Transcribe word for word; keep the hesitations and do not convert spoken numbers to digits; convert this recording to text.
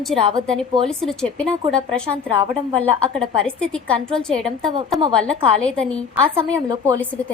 నుంచి రావద్దని పోలీసులు చెప్పినా కూడా ప్రశాంత్ రావడం వల్ల అక్కడ పరిస్థితి కంట్రోల్ చేయడం తమ తమ వల్ల కాలేదని ఆ సమయంలో పోలీసులు.